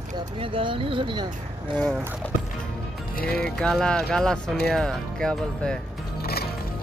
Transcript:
अपनी गाला नहीं सुनिया। ये गाला गाला सुनिया क्या बोलते हैं।